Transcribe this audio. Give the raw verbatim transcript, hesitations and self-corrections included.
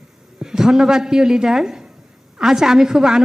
ধন্যবাদ প্রিয় লিডার। আজ আমি খুব।